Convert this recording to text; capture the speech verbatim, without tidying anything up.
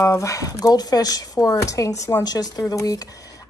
Goldfish for Tank's lunches through the week.